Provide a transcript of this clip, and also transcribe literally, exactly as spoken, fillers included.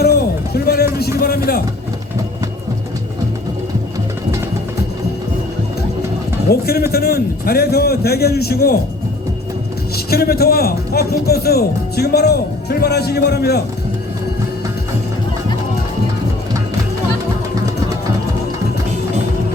바로 출발해 주시기 바랍니다. 오 킬로미터는 자리에서 대기해 주시고 십 킬로미터와 하프 코스 지금 바로 출발하시기 바랍니다.